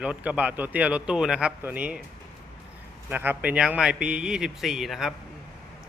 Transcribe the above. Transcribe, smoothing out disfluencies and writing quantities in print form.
รถกระบะตัวเตี้ยรถตู้นะครับ ตัวนี้ นะครับ เป็นยางใหม่ปี 24 นะครับ